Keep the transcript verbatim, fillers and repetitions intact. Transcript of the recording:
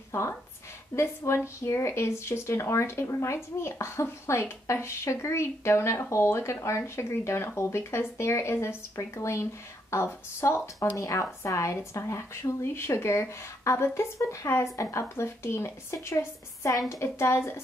Thoughts. This one here is just an orange. It reminds me of like a sugary donut hole, like an orange sugary donut hole, because there is a sprinkling of salt on the outside. It's not actually sugar, uh, but this one has an uplifting citrus scent. It does